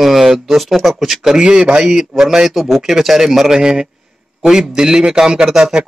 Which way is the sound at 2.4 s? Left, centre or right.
Centre.